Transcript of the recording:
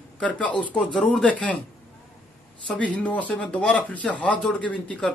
कृपया उसको जरूर देखें। सभी हिंदुओं से मैं दोबारा फिर से हाथ जोड़ के विनती करता।